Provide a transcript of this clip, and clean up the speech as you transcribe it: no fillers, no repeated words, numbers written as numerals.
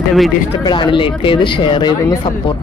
Video ഇഷ്ടപ്പെടാൻ like ചെയ്ത് share ചെയ്തൊന്ന് സപ്പോർട്ട്.